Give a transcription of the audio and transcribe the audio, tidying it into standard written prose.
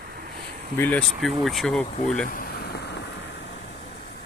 Біля співочого поля.